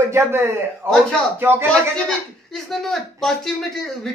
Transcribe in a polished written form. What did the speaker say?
जब अच्छा चौके लगे, इसने ना पॉजिटिव।